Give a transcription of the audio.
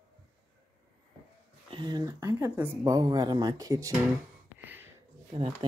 And I got this bowl out of my kitchen that I think.